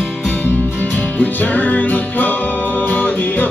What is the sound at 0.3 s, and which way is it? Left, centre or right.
Music, left.